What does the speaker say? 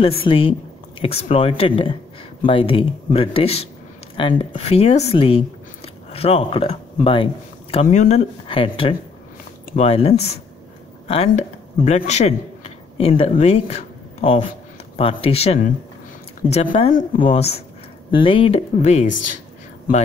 Mercilessly exploited by the British and fiercely rocked by communal hatred, violence, and bloodshed in the wake of partition, Japan was laid waste by